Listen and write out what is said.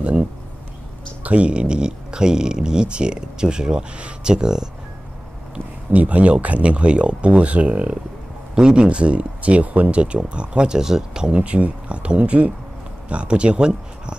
们可以理解，就是说这个女朋友肯定会有，不过是不一定是结婚这种啊，或者是同居啊，同居啊不结婚啊。